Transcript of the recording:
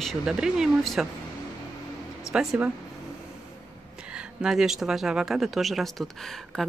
Удобрение ему и все. Спасибо. Надеюсь, что ваши авокадо тоже растут.